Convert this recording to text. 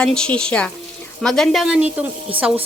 Crunchy siya. Maganda nga nitong isaw.